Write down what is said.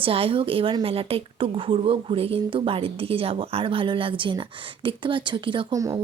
যাই হোক, এবার মেলাটা একটু ঘুরবো, ঘুরে কিন্তু বাড়ির দিকে যাব, আর ভালো লাগছে না। দেখতে পাচ্ছ কীরকম।